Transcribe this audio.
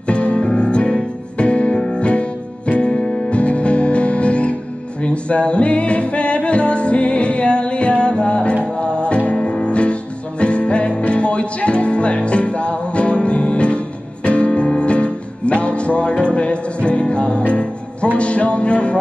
Prince Ali, fabulous Ali Ababa. Some respect, boy, Jenny Flex down on me. Now try your best to stay calm. Push on your